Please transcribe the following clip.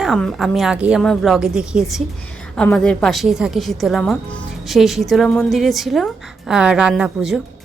আমি আগেই আমার ব্লগে দেখিয়েছি, আমাদের পাশেই থাকে শীতলা মা। সেই শীতলা মন্দিরে ছিল রান্না পুজো।